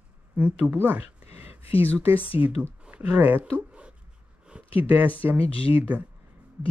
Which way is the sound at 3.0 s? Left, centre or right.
Right.